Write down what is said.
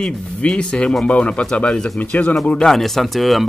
TV, sehemu ambayo unapata habari za kimichezo na burudani. Asante wewe.